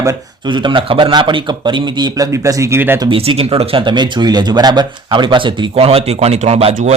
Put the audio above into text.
બરાબર? તો જો તમને ખબર ના પડી કે પરિમિતિ a plus b plus c કેવી રીતે, તો બેસિક ઇન્ટ્રોડક્શન તમે જોઈ લેજો, બરાબર? આપણી પાસે ત્રિકોણ હોય, ત્રિકોણની ત્રણ બાજુ હોય.